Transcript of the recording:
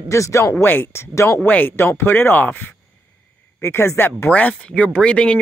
Just don't wait. Don't wait. Don't put it off. Because that breath you're breathing in